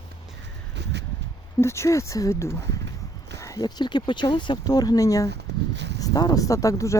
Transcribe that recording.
До чого я це веду? Як тільки почалося вторгнення, староста так дуже